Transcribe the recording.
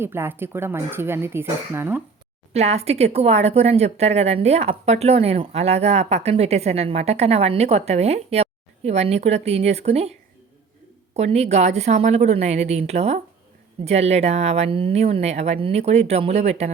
ఈ ప్లాస్టిక్ కూడా మంచివి అన్నీ తీసేస్తున్నాను. ప్లాస్టిక్ ఎక్కువ వాడకూరని చెప్తారు కదండి, అప్పట్లో నేను అలాగా పక్కన పెట్టేశాను అనమాట. కానీ అవన్నీ కొత్తవే. ఇవన్నీ కూడా క్లీన్ చేసుకుని కొన్ని గాజు సామాన్లు కూడా ఉన్నాయండి దీంట్లో, జల్లెడ అవన్నీ ఉన్నాయి. అవన్నీ కూడా ఈ డ్రమ్ములో పెట్టాను.